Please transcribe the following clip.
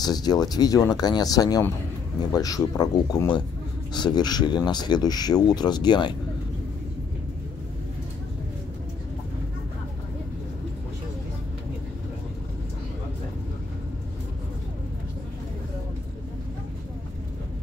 Сделать видео наконец о нем. Небольшую прогулку мы совершили на следующее утро с Геной.